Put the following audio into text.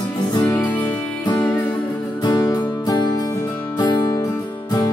To see you.